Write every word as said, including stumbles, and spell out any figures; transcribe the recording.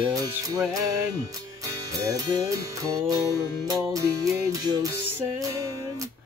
Bells rang, heaven called and all the angels sang.